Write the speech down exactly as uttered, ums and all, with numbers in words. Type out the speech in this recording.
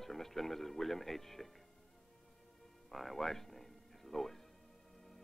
Are Mister and Missus William H. Schick. My wife's name is Lois.